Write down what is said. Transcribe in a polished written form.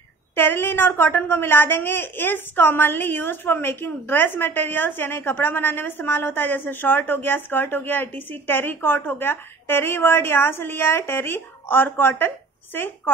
Terylene और cotton को मिला देंगे। Is commonly used for making dress materials, यानी कपड़ा बनाने में इस्तेमाल होता है, जैसे शर्ट हो गया, स्कर्ट हो गया, ETC। Terrycot हो गया, टेरी वर्ड यहाँ से लिया है, टेरी और कॉटन से।